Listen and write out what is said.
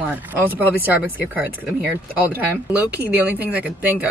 Want. Also probably Starbucks gift cards because I'm here all the time. Low key, the only things I could think